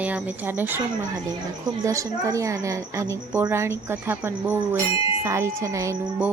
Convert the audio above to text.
અહીંયા અમે ચાંડેશ્વર મહાદેવના ખૂબ દર્શન કર્યા અને આની પૌરાણિક કથા પણ બહુ એમ સારી છે ને એનું બહુ.